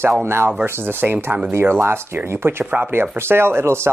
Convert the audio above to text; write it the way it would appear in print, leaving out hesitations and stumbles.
Sell now versus the same time of the year last year. You put your property up for sale, it'll sell.